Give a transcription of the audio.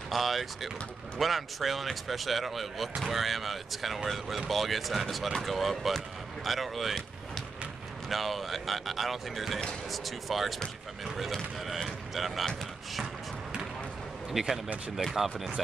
When I'm trailing, especially, I don't really look to where I am. It's kind of where the ball gets, and I just let it go up. But I don't really know. I don't think there's anything that's too far, especially if I'm in rhythm, that I'm not going to shoot. And you kind of mentioned the confidence.